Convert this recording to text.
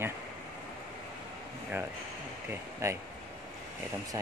Nha. Rồi, ok, đây hệ thống sấy.